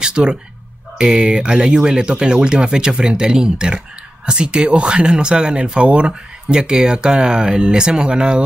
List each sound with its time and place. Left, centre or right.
0.0 s bow-wow: centre
0.9 s speech: centre